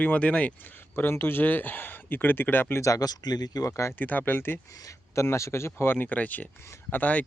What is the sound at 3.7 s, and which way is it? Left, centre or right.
Speech, left.